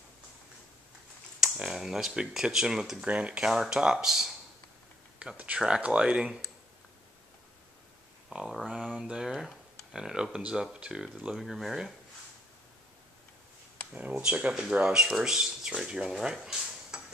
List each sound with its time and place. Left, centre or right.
1.4 s speech: centre
5.4 s speech: centre
8.3 s speech: centre
11.3 s speech: centre
13.9 s speech: right; by 16.3 s centre
16.3 s stir: centre